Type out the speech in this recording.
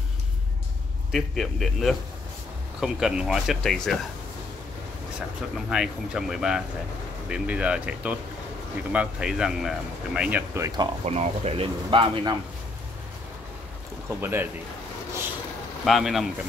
Tiết kiệm điện nước, không cần hóa chất tẩy rửa. Sản xuất năm 2013 đấy, đến bây giờ chạy tốt. Thì các bác thấy rằng là một cái máy Nhật tuổi thọ của nó có thể lên đến 30 năm cũng không vấn đề gì. 30 năm một cái.